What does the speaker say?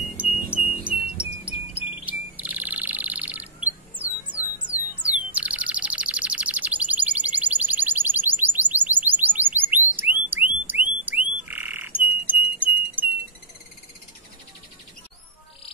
(no speech)